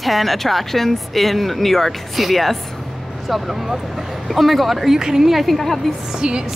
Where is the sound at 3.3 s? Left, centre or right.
Centre.